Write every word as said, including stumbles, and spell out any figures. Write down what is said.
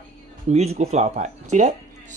Musical flower pot. See that?